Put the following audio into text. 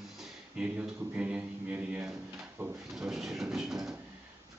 Mieli odkupienie i mieli je w obfitości, żebyśmy w